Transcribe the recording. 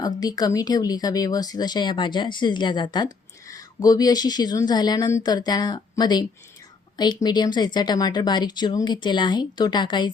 अगदी कमी ठेवली का व्यवस्थित अशा या भाज्या शिजल्या जातात. गोबी अशी शिजून झाल्यानंतर त्यामध्ये एक मीडियम साईजचा टमाटर बारीक चिरून घेतलेला आहे, तो टाकायचा.